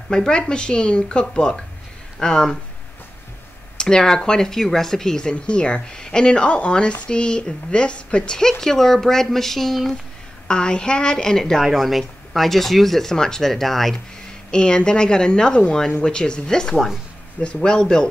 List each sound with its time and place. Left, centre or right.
0.1 s speech: centre
3.7 s speech: centre
10.5 s speech: centre
11.5 s speech: centre
14.5 s speech: centre
16.7 s speech: centre
17.4 s speech: left